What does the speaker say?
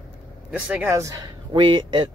This thing has,